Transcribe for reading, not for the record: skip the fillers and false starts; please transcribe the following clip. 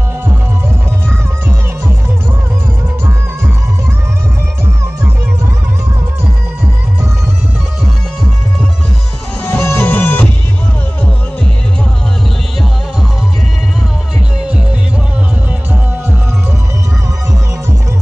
दीवानों ने मान लिया कहना दिल दीवाने का।